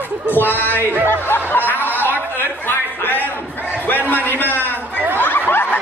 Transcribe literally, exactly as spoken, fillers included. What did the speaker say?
ควาย How on earth ควาย แว่น แว่นมานี้มา